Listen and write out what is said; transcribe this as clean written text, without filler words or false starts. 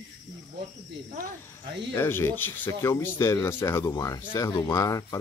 E bota o dele. Aí É, gente, isso aqui é o mistério da Serra do Mar. Serra do Mar.